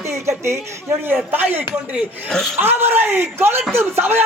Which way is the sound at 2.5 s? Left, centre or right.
Right.